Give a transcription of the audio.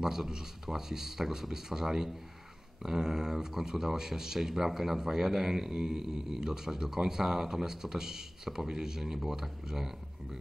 Bardzo dużo sytuacji z tego sobie stwarzali. W końcu udało się strzelić bramkę na 2-1 i dotrwać do końca. Natomiast to też chcę powiedzieć, że nie było tak, że